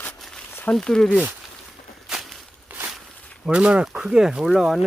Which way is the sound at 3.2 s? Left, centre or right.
Centre.